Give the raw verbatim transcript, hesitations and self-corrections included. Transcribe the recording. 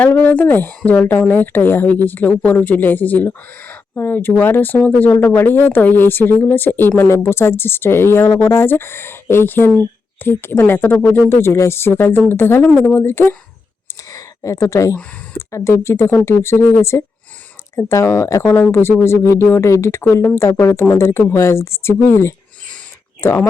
সকালবেলাতে না জলটা অনেকটা ইয়া হয়ে গিয়েছিলো, উপরেও চলে এসেছিলো। মানে জোয়ারের সময় তো জলটা বাড়ি যায়, তো এই এই সিঁড়িগুলো আছে, এই মানে বসার যে ইয়াগুলো করা আছে এইখান থেকে মানে এতটা পর্যন্ত চলে এসেছিলো। কাল তোমরা দেখালাম না তোমাদেরকে এতটাই। আর দেবজিৎ এখন টিউশনে গেছে, তাও এখন আমি বসে বসে ভিডিওটা এডিট করলাম, তারপরে তোমাদেরকে ভয়েস দিচ্ছি, বুঝলে তো। আমার।